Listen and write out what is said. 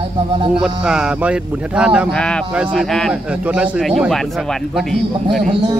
ผู้วัดมาเฮ็ดบุญเฮ็ดทานนำ ครับ รายชื่อผู้มา จดรายชื่อผู้ อยู่บ้านสวรรค์พอดีผมก็ดี